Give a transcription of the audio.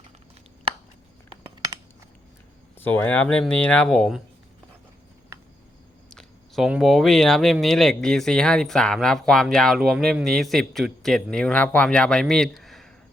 สวยนะครับเล่มนี้นะครับผม ทรงโบวี่นะครับเล่มนี้เหล็ก DC 53นะครับ ความยาวรวมเล่มนี้ 10.7 นิ้วนะครับ ความยาวใบมีด